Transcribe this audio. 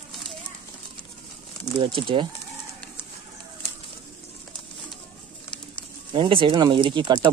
இப்படி வச்சுட்டு ரெண்டு சைடும் நம்ம இறுக்கி கட்ட.